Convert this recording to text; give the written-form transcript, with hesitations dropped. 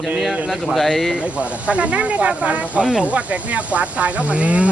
อย่างเนี้ยแล้วสงสัย กันนั่นเลยค่ะ บอกว่าแต่เนี่ยกวาดตายแล้วมันนี่